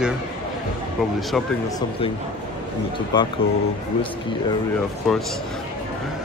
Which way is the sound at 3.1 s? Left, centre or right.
Centre.